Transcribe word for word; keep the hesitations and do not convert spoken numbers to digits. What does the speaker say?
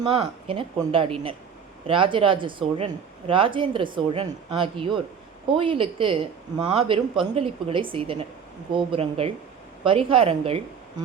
என கொண்டாடினர். ராஜராஜ சோழன், ராஜேந்திர சோழன் ஆகியோர் கோயிலுக்கு மாபெரும் பங்களிப்புகளை செய்தனர். கோபுரங்கள், பரிகாரங்கள்.